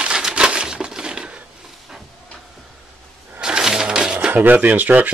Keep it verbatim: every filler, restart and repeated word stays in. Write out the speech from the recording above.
Uh, I've got the instructions.